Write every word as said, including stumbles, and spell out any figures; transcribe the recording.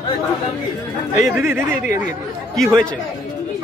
এই দিদি দিদি এদিকে এদিকে, কি হয়েছে?